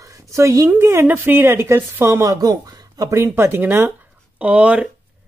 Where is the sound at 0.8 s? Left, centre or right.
Right.